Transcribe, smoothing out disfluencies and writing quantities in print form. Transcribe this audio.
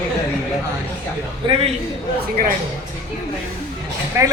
விரைவில் சிங்கர் ஆயிடும். ட்ரைலர்.